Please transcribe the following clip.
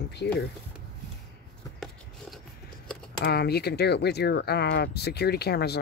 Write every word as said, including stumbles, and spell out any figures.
Computer. Um, you can do it with your uh, security cameras.